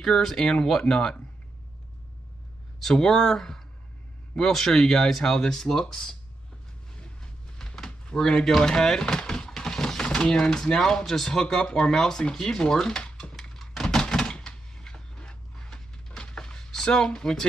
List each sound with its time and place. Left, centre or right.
0.0 s speech: centre
2.8 s speech: centre
7.0 s vehicle: left
8.2 s a sound: centre
10.0 s speech: left
11.4 s speech: left
13.4 s a sound: centre